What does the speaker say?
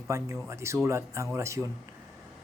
Panyo at isulat ang orasyon.